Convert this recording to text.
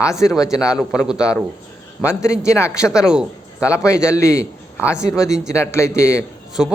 ఆశీర్వచనాలు పలుకుతారు. మంత్రించిన అక్షతలు తలపై జల్లి ఆశీర్వదించినట్లయితే శుభం.